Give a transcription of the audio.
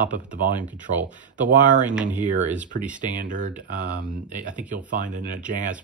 Up at the volume control. The wiring in here is pretty standard. I think you'll find in a jazz